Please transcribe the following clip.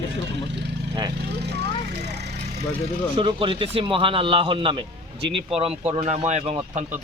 হ্যাঁ, শুরু করিতেছি মহান আল্লাহর নামে, যিনি পরম করুণাময় এবং অত্যন্ত।